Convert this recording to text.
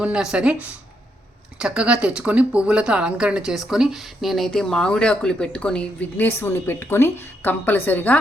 ఉన్నా సరే చక్కగా తెచ్చుకొని పువ్వులతో అలంకరణ చేసుకొని నేనైతే మామిడాకులు పెట్టుకొని విఘ్నేశ్వరుని పెట్టుకొని కంపల్సరిగా.